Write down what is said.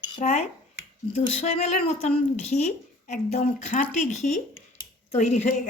প্রায় 200 ml মতন ঘি, একদম খাঁটি ঘি তৈরি হয়ে গেল।